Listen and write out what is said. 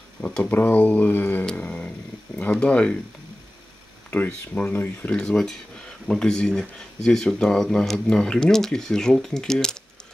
Отобрал года, и, то есть можно их реализовать в магазине. Здесь вот, да, одна гривневки, все желтенькие.